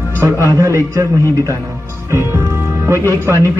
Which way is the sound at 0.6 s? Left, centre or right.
Right.